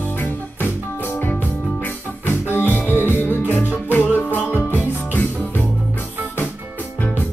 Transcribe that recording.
You could even catch a bullet from the peacekeeping force.